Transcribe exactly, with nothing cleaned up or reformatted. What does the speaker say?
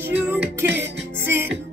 You can't sit.